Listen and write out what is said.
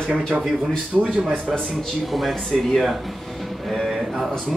Praticamente ao vivo no estúdio, mas para sentir como é que seria as